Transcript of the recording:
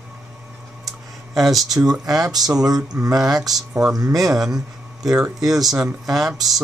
As to absolute max or min, there is an absolute